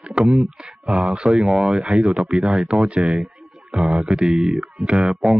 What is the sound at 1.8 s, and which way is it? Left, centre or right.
Speech, right.